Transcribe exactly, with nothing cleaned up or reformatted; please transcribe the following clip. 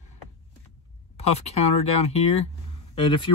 Puff counter down here. And if you